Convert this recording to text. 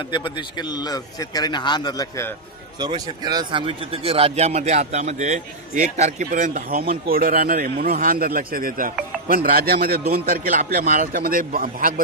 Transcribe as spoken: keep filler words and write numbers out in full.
मध्य प्रदेश शेतकऱ्यांनी हा अंदाज लक्षात. सर्व शेतकऱ्याला सांगू इच्छितो की राज्यामध्ये आतामध्ये एक तारखेपर्यंत हवामान कोरडं राहणार आहे, म्हणून हा अंदाज लक्षात घ्यायचा. पण राज्यामध्ये दोन तारखेला आपल्या महाराष्ट्रामध्ये भाग.